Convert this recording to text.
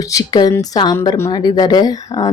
Chicken sambar ಮಾಡಿದ್ದಾರೆ.